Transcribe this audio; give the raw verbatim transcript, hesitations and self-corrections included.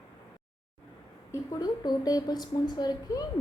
ఇప్పుడు two table spoons వరకు.